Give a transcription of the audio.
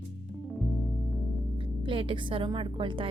ಪ್ಲೇಟಿಗೆ ಸರ್ವ್ ಮಾಡ್ಕೊಳ್ತಾ.